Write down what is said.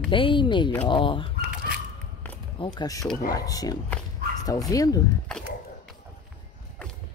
Bem melhor. Olha o cachorro latindo. Está ouvindo?